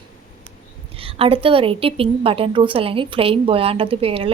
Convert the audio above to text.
അടുത്ത variety pink button rose അല്ലെങ്കിൽ flame ബൊയാണ്ടെന്ന് പേരുള്ള.